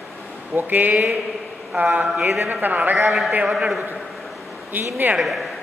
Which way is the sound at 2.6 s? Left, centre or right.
Right.